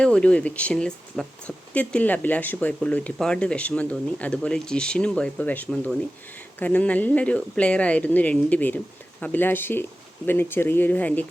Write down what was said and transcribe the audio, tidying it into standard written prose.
ഒരു എവിക്ഷനിൽ സത്യത്തിൽ അഭിലാഷ് പോയപ്പോൾ ഒരുപാട് വിഷമം തോന്നി. അതുപോലെ ജിഷിനും പോയപ്പോൾ വിഷമം തോന്നി. കാരണം നല്ലൊരു പ്ലെയറായിരുന്നു രണ്ടുപേരും. അഭിലാഷ് പിന്നെ ചെറിയൊരു ഹാൻഡി.